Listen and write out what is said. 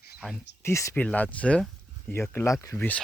आणि 30 पिल्लाचं 1,20,000.